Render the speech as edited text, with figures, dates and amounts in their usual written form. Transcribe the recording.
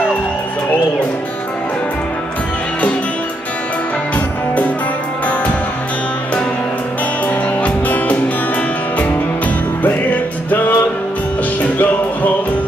It's an old one. The band's done, I should go home.